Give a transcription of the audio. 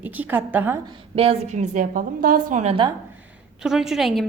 İki kat daha beyaz ipimizi yapalım. Daha sonra da turuncu rengimizi.